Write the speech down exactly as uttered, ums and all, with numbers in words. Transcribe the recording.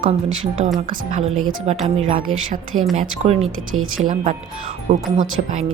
কম্বিনেশনটাও আমার কাছে ভালো লেগেছে, বাট আমি রাগের সাথে ম্যাচ করে নিতে চেয়েছিলাম, বাট ওরকম হচ্ছে পাইনি।